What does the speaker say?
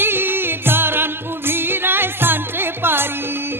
दारान उभी राय सांचे पारी.